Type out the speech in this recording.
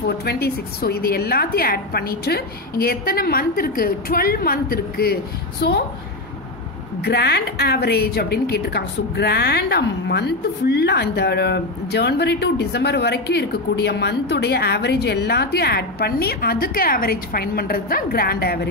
4, 26. So இது எல்லாத்தையும் add பண்ணிட்டு இங்கே எத்தனை மந்த் இருக்குது? 12 மந்த் இருக்குது. So grand average அப்படின்னு கேட்டிருக்காங்க. ஸோ கிராண்டாக மந்த் ஃபுல்லாக இந்த January to December வரைக்கும் இருக்கக்கூடிய மந்த்துடைய ஆவரேஜ் எல்லாத்தையும் ஆட் பண்ணி அதுக்கு ஆவரேஜ் ஃபைன் பண்ணுறது தான் கிராண்ட் ஆவரேஜ்.